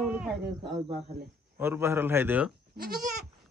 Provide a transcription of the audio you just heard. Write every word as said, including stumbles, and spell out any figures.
अरू बाख्राले। अरू बाख्राले खाइदियो।